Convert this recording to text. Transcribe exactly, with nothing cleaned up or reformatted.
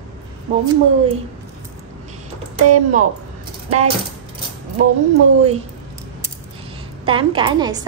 bốn mươi, T một ba bốn mươi, tám cái này.